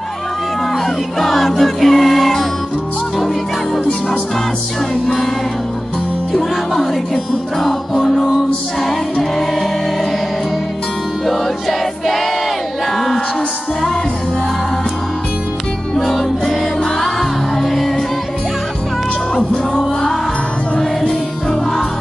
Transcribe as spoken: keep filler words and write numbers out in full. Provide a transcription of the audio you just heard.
Ma ricordo che ogni tanto si fa spazio in me di un amore che purtroppo non sei te. Dolce stella, Dolce stella, non temare, ci ho provato e riprovato.